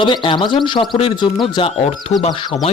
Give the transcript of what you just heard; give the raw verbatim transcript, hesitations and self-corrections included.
তবে অ্যামাজন সফরের জন্য যা অর্থ বা সময়।